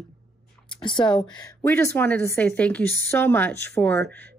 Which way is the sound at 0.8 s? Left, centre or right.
Centre.